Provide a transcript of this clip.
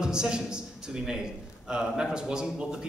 Concessions to be made. Macross wasn't what the people